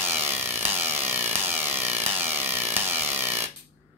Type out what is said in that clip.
(no speech)